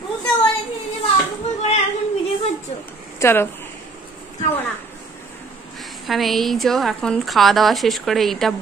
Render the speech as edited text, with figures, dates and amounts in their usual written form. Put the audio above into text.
চলো এখানে এই যে এখন খাওয়া দাওয়া শেষ করে এইটা।